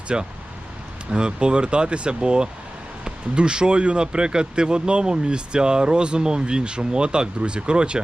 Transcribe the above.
Повертатися, бо душою, наприклад, ти в одному місці, а розумом в іншому. Отак, друзі. Коротше.